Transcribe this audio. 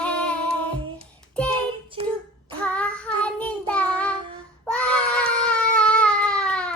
생일 축하합니다. 와!